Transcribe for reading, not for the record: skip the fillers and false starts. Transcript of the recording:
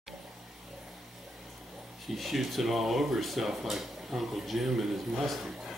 She shoots it all over herself like Uncle Jim and his mustard.